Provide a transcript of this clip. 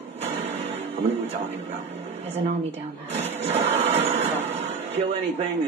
How many are we talking about? There's an army down there. Kill anything.